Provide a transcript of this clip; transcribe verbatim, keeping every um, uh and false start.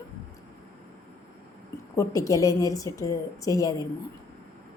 കുട്ടിക്കല്ലേ വിചാരിച്ചിട്ട് ചെയ്യാതിരുന്നത്.